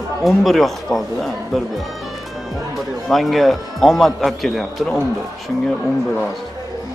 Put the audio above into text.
11 yoqib qoldi-da, 1-1. 11 yo'q. Menga omad olib kelyapti 11. Shunga 11 hozir.